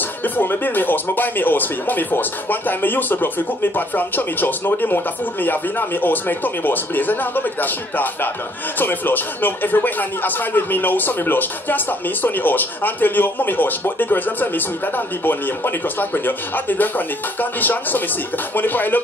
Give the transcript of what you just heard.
Before me build me house, me buy me house for mommy first. One time me used to broke fi cook me pot from chummy chus. Now the amount of food me have in a me house make tummy bust. Blaze and I go make that shit that. So me flush. Now everywhere I need a smile with me now, so me blush. Can't stop me, stony hush. And tell you mommy hush. But the girls them say me sweeter than the bun name. Honey crust like when you admit the chronic condition, so me sick. Money pile up.